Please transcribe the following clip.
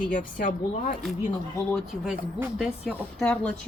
Я вся була, і він в болоті весь був, десь я обтерла чи.